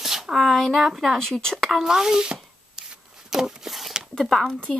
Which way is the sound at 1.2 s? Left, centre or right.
Centre.